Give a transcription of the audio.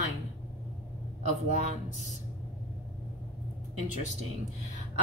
Nine of Wands. Interesting.